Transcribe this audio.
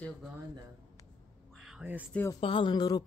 Still going though. Wow, it's still falling little.